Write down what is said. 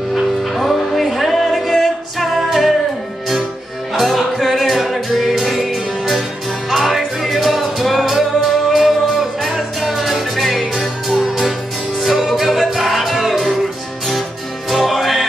Oh, we had a good time, but we couldn't agree. I see what booze has done to me. So goodbye, booze.